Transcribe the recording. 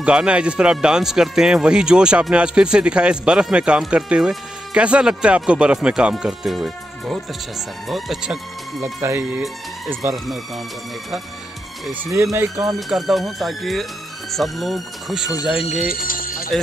गाना है जिस पर आप डांस करते हैं, वही जोश आपने आज फिर से दिखाया इस बर्फ़ में काम करते हुए। कैसा लगता है आपको बर्फ़ में काम करते हुए? बहुत अच्छा सर, बहुत अच्छा लगता है ये इस बर्फ़ में काम करने का। इसलिए मैं ये काम करता हूँ ताकि सब लोग खुश हो जाएंगे।